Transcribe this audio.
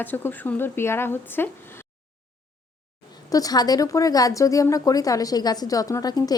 গাছও খুব সুন্দর পেয়ারা হচ্ছে। তো ছাদের উপরে গাছ যদি আমরা করি তাহলে সেই গাছের যত্নটা কিন্তু